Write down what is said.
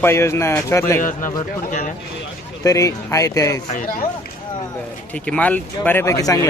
उपाययोजना शोधल्या का? योजना भरपूर केल्या. तरी आहे ते आहेच. आहे ते. बरं, ठीक आहे. माल बऱ्यापैकी चांगला.